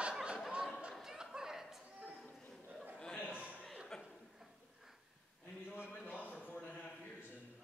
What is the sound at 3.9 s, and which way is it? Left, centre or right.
Chuckle, centre.